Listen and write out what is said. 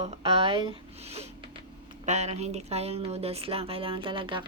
Ay, parang hindi kayang noodles lang. Kailangan talaga.